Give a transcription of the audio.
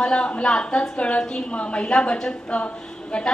मला आत्ताच कळलं की महिला बचत गटात.